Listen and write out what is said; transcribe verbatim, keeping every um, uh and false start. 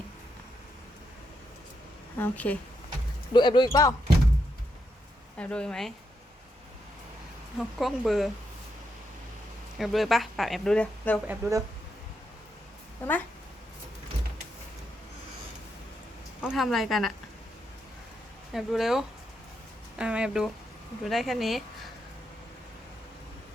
โอเค ดูแอบดูอีกเปล่า แอบดูอีกไหม เอากล้องเบลอร์ แอบดูอีกปะปะแอบดูเร็วเร็วแอบดูเร็ว เร็วไหม เขาทำอะไรกันอะ แอบดูเร็ว เอามาแอบดูดูได้แค่นี้